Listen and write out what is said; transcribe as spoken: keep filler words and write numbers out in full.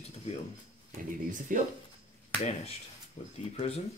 To the field. And he leaves the field. Banished with the Prism.